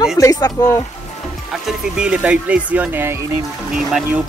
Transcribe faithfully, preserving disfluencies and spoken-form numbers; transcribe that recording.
Place ako? Actually, si Billy, third place yun eh, ini, ni Manu.